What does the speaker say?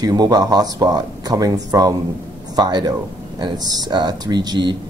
To mobile hotspot coming from Fido, and it's 3G.